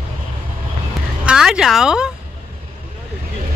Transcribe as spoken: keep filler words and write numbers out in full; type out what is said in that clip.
आ जाओ।